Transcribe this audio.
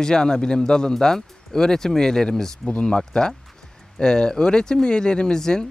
Anabilim Dalı'ndan öğretim üyelerimiz bulunmakta. Öğretim üyelerimizin